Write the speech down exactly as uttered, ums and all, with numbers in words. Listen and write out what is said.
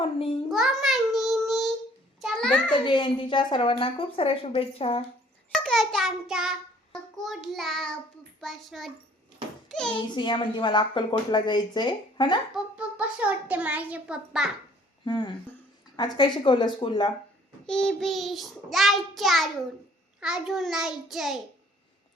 Morning. गोमानिनी चला. दत्त जयंतीच्या सर्वांना खूप साऱ्या शुभेच्छा. आमच्या कुठला पप्पा शोधते. आणि सिया म्हणते मला अक्कलकोटला जायचंय, हा ना? पप्पा सोडते माझे पप्पा. हम्म. आज काय शिकवलं स्कूलला? ही बी जायचे, अजून अजून जायचंय.